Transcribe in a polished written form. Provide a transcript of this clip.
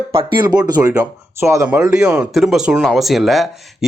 பட்டியல் போட்டு சொல்லிட்டோம். ஸோ அதை மறுபடியும் திரும்ப சொல்லணும்னு அவசியம் இல்லை.